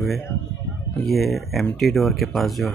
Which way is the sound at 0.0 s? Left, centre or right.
Centre.